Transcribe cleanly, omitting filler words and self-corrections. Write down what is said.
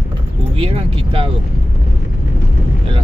Hubieran quitado el